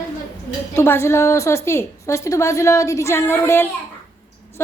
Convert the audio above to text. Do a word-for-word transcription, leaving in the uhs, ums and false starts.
तू बाजूला हो, स्वस्ती, स्वस्ती, तू बाजूला हो, दीदीच्या अंगावर उडेल.